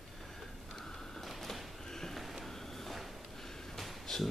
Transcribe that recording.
So